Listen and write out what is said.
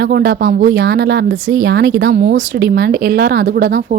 Anaconda பாம்பு, யானைலாம் இருந்துச்சு. யானைக்கு தான் மோஸ்ட் டிமாண்ட். எல்லாரும் அது கூட தான்.